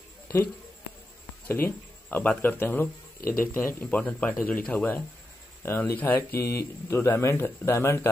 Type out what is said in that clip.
ठीक, चलिए अब बात करते हैं हम लोग, ये देखते हैं एक इंपॉर्टेंट पॉइंट है जो लिखा हुआ है। लिखा है कि जो डायमंड का।